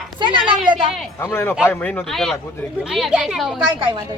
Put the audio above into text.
શેના નામ લેતા? હમણાં એનો ભાઈ મહિનો થી પહેલા ગુજરી ગયો. કાંઈ કાંઈ વાંધો.